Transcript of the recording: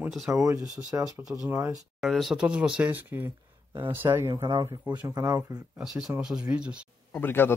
Muita saúde, sucesso para todos nós. Agradeço a todos vocês que seguem o canal, que curtem o canal, que assistem nossos vídeos. Obrigado.